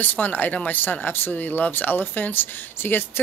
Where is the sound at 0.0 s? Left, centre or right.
Left.